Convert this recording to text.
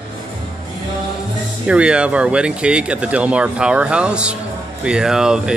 Here we have our wedding cake at the Del Mar Powerhouse. We have a